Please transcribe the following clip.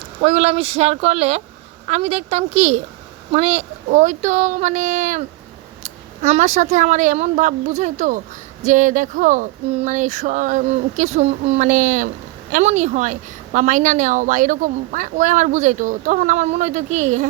ওইগুলো আমি শেয়ার করলে আমি দেখতাম কি, মানে ওই তো মানে আমার সাথে আমার এমন ভাব বুঝাইতো যে দেখো, মানে কিছু মানে এমনই হয় বা মাইনা নেও বা এরকম, ওই আমার বুঝাইতো। তখন আমার মনে হইতো কি, হ্যাঁ।